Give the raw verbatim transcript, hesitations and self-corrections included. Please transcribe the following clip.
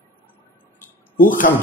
Hoe gaan